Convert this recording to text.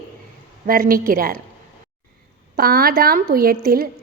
வர்ணிக்கிறார். பாதாம்புயத்தில்.